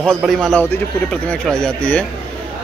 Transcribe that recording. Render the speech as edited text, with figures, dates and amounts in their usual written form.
बहुत बड़ी माला होती है जो पूरी प्रतिमा चढ़ाई जाती है।